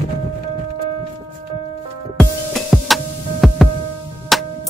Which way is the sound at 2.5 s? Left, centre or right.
Centre.